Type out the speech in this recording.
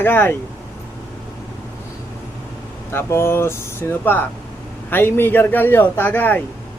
Tagay. Tapos, sino pa? Jaime Gargallo, tagay.